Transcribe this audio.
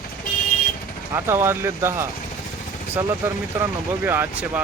आता वाजले 10. चला तर मित्रांनो, बघूया आजचे.